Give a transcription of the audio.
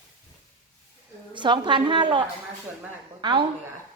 2,500 มาส่วนมากก็ เอา เหลือ